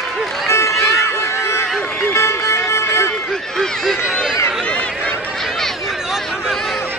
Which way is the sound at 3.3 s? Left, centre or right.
Centre.